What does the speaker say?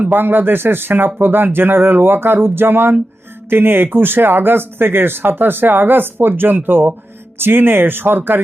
বাংলাদেশের সেনাপ্রধান জেনারেল ওয়াকারুজ্জামান তিনি 21শে আগস্ট থেকে 27শে আগস্ট পর্যন্ত চীনে সরকারি।